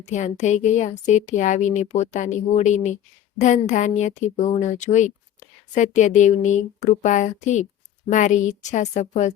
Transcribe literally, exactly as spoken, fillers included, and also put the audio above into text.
ધ્યાન થઈ ગયા. શેઠે આવીને પોતાની હોડીને ધન ધાન્યથી પૂર્ણ જોઈ. સત્યદેવની કૃપાથી મારી ઈચ્છા સફળ.